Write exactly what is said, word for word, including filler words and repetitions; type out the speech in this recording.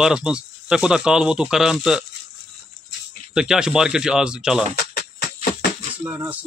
बारस मज तुम कोताह काल वोतुव करान तो तो क्या मार्केट आज चलान?